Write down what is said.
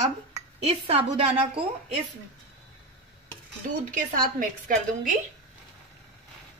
अब इस साबूदाना को इस दूध के साथ मिक्स कर दूंगी।